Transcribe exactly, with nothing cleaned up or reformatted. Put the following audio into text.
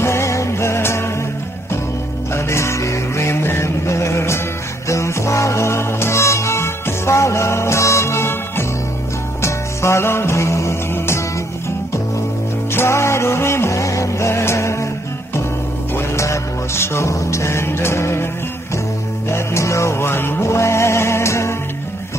Remember, and if you remember, then follow, follow, follow me. Try to remember when life was so tender that no one wept.